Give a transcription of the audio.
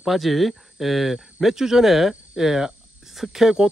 바지 몇 주 전에 석회곶.